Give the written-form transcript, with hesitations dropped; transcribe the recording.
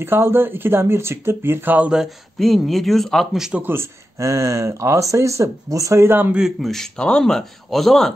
Kaldı. 2'den 1 çıktı. 1 kaldı. 1769. A sayısı bu sayıdan büyükmüş. Tamam mı? O zaman